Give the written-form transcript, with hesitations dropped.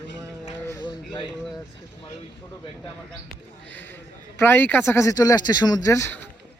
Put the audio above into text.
প্রায় কাছাকাছি চলে আসছে সমুদ্রের।